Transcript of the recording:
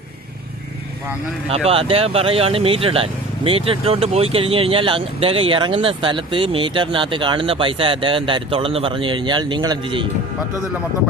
അപ്പൊ അങ്ങനെ. അപ്പോൾ അദ്ദേഹം പറയുവാണ് മീറ്റർ ഇടാൻ. മീറ്റർ ഇട്ടുകൊണ്ട് പോയി കഴിഞ്ഞ് കഴിഞ്ഞാൽ അദ്ദേഹം ഇറങ്ങുന്ന സ്ഥലത്ത് മീറ്ററിനകത്ത് കാണുന്ന പൈസ അദ്ദേഹം തരത്തോളെന്ന് പറഞ്ഞു കഴിഞ്ഞാൽ നിങ്ങളെന്ത് ചെയ്യും? പറ്റത്തില്ല, മൊത്തം.